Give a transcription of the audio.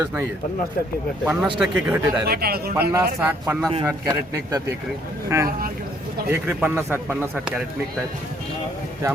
नाहीये. 50% घट. 50% घट आहे डायरेक्ट. 50-60, 50-60 कॅरेट निघतात एकरी. एकरी 50-60, 50-60 कॅरेट निघतात.